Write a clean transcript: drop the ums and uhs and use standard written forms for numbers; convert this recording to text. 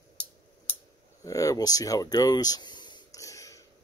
We'll see how it goes.